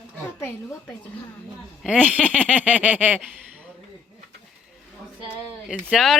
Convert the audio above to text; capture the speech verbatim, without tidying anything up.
ห้าแปดหรือว่าแปดจุดห้า Sorry.